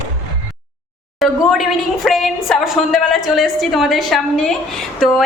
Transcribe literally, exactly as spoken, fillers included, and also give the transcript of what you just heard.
তো good evening friends, আবার সন্ধ্যেবেলা চলে এসেছি তোমাদের সামনে। তো।